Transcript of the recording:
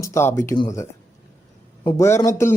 സ്ഥാപിക്കുന്നത്. ഉപകരണത്തിൽ.